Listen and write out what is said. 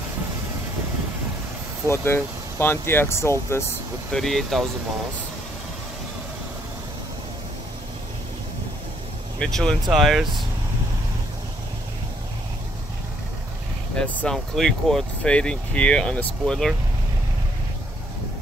For the Pontiac Solstice with 38,000 miles. Michelin tires. Has some clear coat fading here on the spoiler.